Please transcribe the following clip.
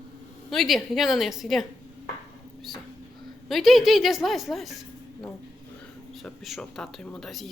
Ну йди, йди на низ, йди. Все. Ну йди, йди, йди, злазь, злазь. Ну, все, пішов, тато йому дасть.